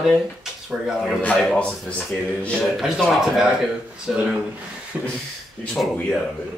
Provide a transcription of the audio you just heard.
Day. Swear to God, like a pipe all sophisticated and shit. I just don't like tobacco. So literally. You smoke weed out of it.